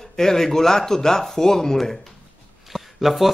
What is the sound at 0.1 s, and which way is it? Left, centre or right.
Speech, centre.